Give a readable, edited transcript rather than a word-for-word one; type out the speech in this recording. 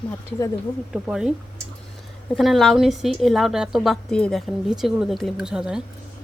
ভাত ঠিকা দেবো একটু পরেই। এখানে লাউ নিছি, এই লাউটা এত বাড়তি, দেখেন বিচিগুলো দেখলে বোঝা যায়।